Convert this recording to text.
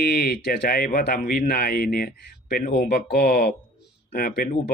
จะใช้พระธรรมวินัยเนี่ยเป็นองค์ประกอบเป็นอุป